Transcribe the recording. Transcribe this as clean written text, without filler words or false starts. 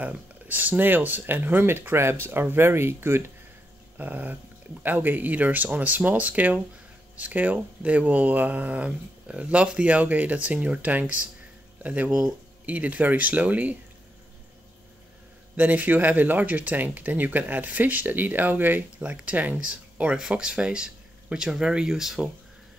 Snails and hermit crabs are very good algae eaters on a small scale. They will love the algae that's in your tanks. They will eat it very slowly. Then if you have a larger tank, then you can add fish that eat algae, like tangs or a foxface, which are very useful.